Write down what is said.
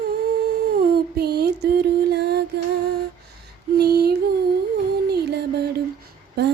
పేతురులాగా నీవు నిలబడు.